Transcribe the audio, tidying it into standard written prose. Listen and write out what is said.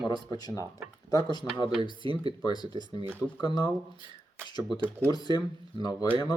Розпочинати. Також нагадую всім, підписуйтесь на мій YouTube канал, щоб бути в курсі новинок.